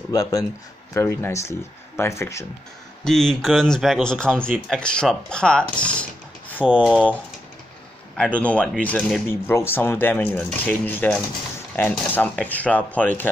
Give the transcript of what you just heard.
Weapon very nicely by friction. The Gernsback also comes with extra parts for I don't know what reason, maybe you broke some of them and you want to change them, and some extra polycap.